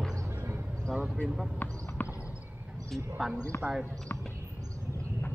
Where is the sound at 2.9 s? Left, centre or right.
Centre.